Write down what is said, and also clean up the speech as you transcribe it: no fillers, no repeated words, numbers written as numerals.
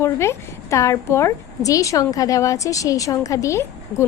করবে, তারপর যেই সংখ্যা দেওয়া আছে সেই সংখ্যা দিয়ে গুণ।